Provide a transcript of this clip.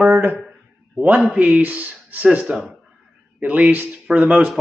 One-piece system, at least for the most part.